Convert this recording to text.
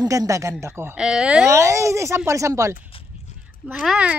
Ang ganda-ganda ko. Eh? Ay, sample, sample. Mahal.